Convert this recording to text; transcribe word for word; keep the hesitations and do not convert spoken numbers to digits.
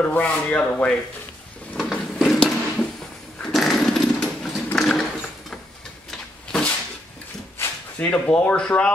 Around the other way. See the blower shroud?